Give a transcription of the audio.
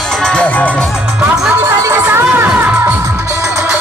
आप लोग की ताली के साथ।